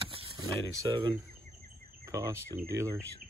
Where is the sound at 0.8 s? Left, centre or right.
Right.